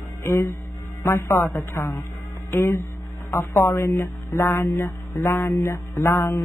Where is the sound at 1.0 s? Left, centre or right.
Left.